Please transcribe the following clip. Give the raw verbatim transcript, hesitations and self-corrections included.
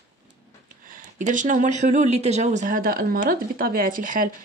إذا شنو هما الحلول لتجاوز هذا المرض؟ بطبيعة الحال.